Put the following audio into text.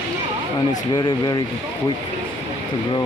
And it's very, very quick to grow.